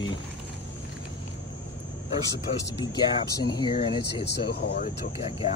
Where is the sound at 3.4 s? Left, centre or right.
Centre.